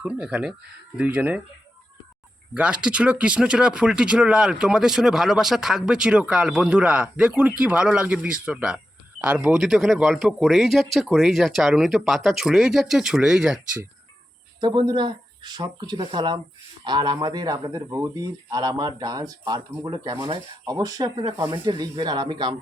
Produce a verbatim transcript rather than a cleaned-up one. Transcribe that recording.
দেখুন এখানে দুইজনে। গাছটি ছিল কৃষ্ণচূড়া, ফুলটি ছিল লাল, তোমাদের সঙ্গে ভালোবাসা থাকবে চিরকাল। বন্ধুরা দেখুন কি ভালো লাগছে দৃশ্যটা। আর বৌদি তো এখানে গল্প করেই যাচ্ছে, করেই যাচ্ছে, আর উনি তো পাতা ছুলেই যাচ্ছে, ছুলেই যাচ্ছে। তো বন্ধুরা সব কিছু দেখালাম। আর আমাদের আপনাদের বৌদির আর আমার ডান্স পারফর্মগুলো কেমন হয় অবশ্যই আপনারা কমেন্টে লিখবেন। আর আমি গাম।